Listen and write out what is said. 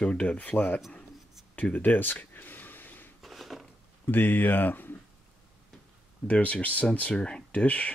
Go dead flat to the disc. There's your sensor dish.